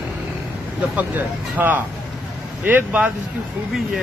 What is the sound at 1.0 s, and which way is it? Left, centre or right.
Speech, right.